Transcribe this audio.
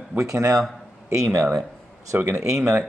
We can now email it. So we're going to email it.